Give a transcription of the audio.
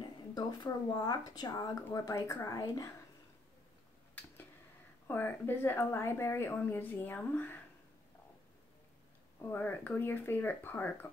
Go for a walk, jog, or bike ride. Or visit a library or museum. Or go to your favorite park.